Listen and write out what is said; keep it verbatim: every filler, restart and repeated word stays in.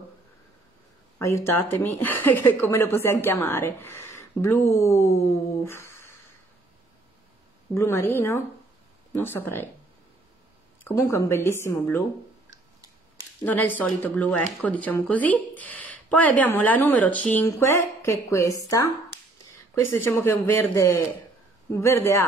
Aiutatemi, come lo possiamo chiamare? Blu, blu marino? Non saprei. Comunque è un bellissimo blu, non è il solito blu, ecco, diciamo così. Poi abbiamo la numero cinque, che è questa. Questo diciamo che è un verde, un verde.